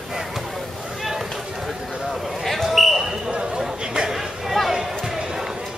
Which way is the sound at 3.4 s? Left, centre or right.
Right.